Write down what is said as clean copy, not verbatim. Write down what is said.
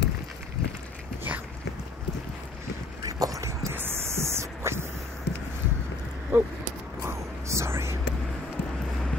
Yeah. Recording this with... Oh, sorry.